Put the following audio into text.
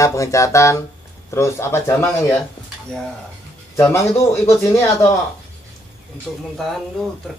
Pengecatan, terus apa jamang Kang ya? Ya. Jamang itu ikut sini atau? Untuk mentahan itu.